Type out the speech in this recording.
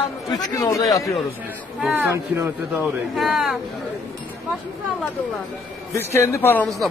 3 gün orada yatıyoruz biz. 90 kilometre daha oraya gidiyoruz. Hə. Başımızı alladırlar. Biz kendi paramızla.